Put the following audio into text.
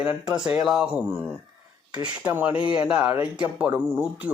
பயனற்ற செயலாகும். கிருஷ்ணமணி என அழைக்கப்படும் 100.